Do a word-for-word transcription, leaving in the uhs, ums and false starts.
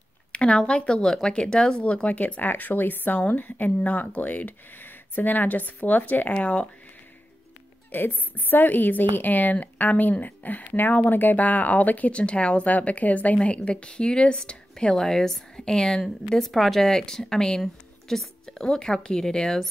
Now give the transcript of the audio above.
And I like the look. Like, it does look like it's actually sewn and not glued. So then I just fluffed it out. It's so easy, and I mean, now I wanna go buy all the kitchen towels up because they make the cutest pillows. And this project, I mean, just look how cute it is.